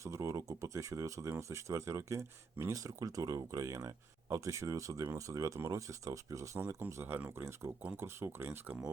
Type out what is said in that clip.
Року по 1994 роки міністр культури України, а в 1999 році став співзасновником загальноукраїнського конкурсу «Українська мова.